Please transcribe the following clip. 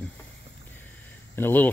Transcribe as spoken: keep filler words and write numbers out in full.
And a little